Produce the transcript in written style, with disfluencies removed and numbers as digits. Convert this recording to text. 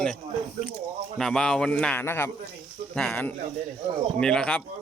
นี่ หน้าบ่าวมันหน้านะครับ หน้าอัน นี่แหละครับ